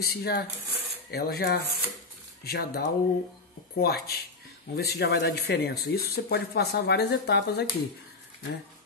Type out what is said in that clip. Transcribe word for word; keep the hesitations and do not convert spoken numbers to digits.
Se já, ela já, já dá o, o corte. Vamos ver se já vai dar diferença. Isso você pode passar várias etapas aqui, né?